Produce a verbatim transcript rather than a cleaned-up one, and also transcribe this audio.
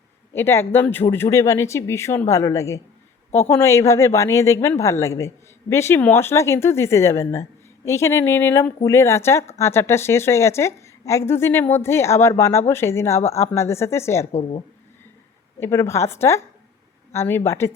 এটা একদম ঝুরঝুরে বানিয়েছি, ভীষণ ভালো লাগে। কখনও এইভাবে বানিয়ে দেখবেন, ভালো লাগবে। বেশি মশলা কিন্তু দিতে যাবেন না। এইখানে নিয়ে নিলাম কুলের আচার। আচারটা শেষ হয়ে গেছে, এক দুদিনের মধ্যেই আবার বানাবো, সেদিন আবার আপনাদের সাথে শেয়ার করব। এরপরে ভাতটা আমি বাটি।